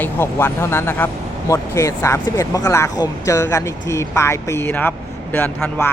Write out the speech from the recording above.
อีก 6 วันเท่านั้นนะครับ หมดเขต 31 มกราคมเจอกันอีกทีปลายปีนะครับ เดือนธันวา